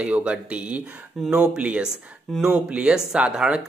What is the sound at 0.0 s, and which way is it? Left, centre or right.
A woman's voice, centre.